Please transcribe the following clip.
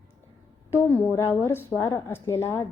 तो मोरावर स्वार असलेला.